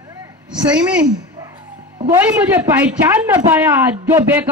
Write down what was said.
सही में? कोई मुझे पहचान न पाया जो।